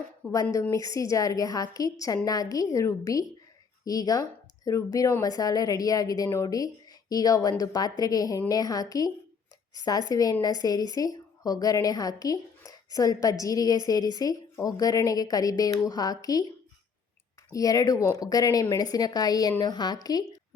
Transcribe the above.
ಒಂದು ಮಿಕ್ಸಿ ಜಾರ್ಗೆ ಹಾಕಿ ಚೆನ್ನಾಗಿ ರುಬ್ಬಿ. ಈಗ ರುಬ್ಬಿರೋ ಮಸಾಲೆ ರೆಡಿಯಾಗಿದೆ ನೋಡಿ. ಈಗ ಒಂದು ಪಾತ್ರೆಗೆ ಎಣ್ಣೆ ಹಾಕಿ, ಸಾಸಿವೆಯನ್ನು ಸೇರಿಸಿ, ಒಗ್ಗರಣೆ ಹಾಕಿ, ಸ್ವಲ್ಪ ಜೀರಿಗೆ ಸೇರಿಸಿ, ಒಗ್ಗರಣೆಗೆ ಕರಿಬೇವು ಹಾಕಿ, 2 ಒಗ್ಗರಣೆ ಮೆಣಸಿನಕಾಯಿಯನ್ನು ಹಾಕಿ.